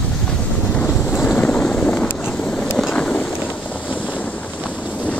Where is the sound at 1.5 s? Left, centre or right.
Centre.